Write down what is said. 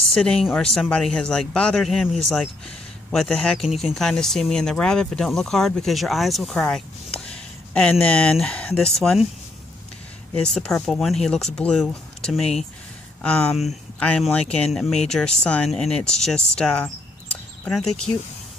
Sitting or somebody has like bothered him. He's like, what the heck? And you can kind of see me in the rabbit, but don't look hard because your eyes will cry. And then this one is the purple one. He looks blue to me. I am like in major sun, and it's just, but aren't they cute?